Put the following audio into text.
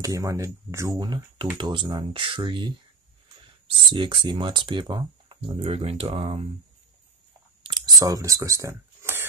Came on the June 2003 CXC maths paper, and we're going to solve this question.